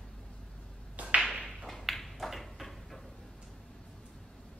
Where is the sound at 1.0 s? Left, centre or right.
Right.